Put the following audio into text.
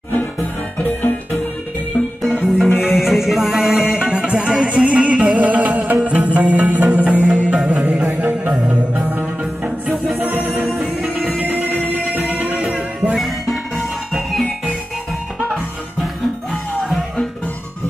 Trên vai nặng trái chí thơ.